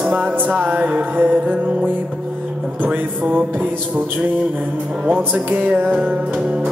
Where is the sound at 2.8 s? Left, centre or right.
Right.